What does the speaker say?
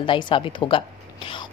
फलदायी साबित होगा।